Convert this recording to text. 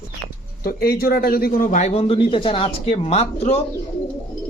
তো এই জোড়াটা যদি কোনো ভাই বন্ধু নিতে চান আজকে মাত্র।